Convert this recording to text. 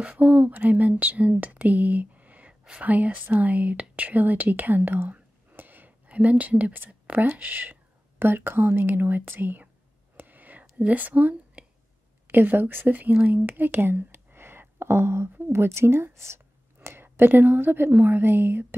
Before, when I mentioned the Fireside Trilogy candle, I mentioned it was fresh but calming and woodsy. This one evokes the feeling again of woodsiness, but in a little bit more of a